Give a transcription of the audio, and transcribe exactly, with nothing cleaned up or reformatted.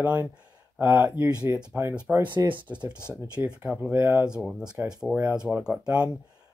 Uh, usually it's a painless process, just have to sit in a chair for a couple of hours, or in this case four hours while it got done.